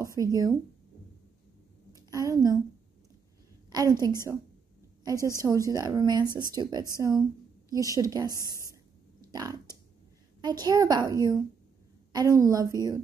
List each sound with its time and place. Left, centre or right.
0.0 s speech: centre
1.9 s a sound: centre
3.7 s a woman's voice: centre